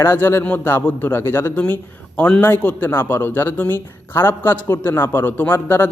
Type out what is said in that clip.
বেড়াজালের মধ্যে আবদ্ধ রাখে, যাতে তুমি অন্যায় করতে না পারো, যাতে তুমি খারাপ কাজ করতে না পারো, তোমার দ্বারা।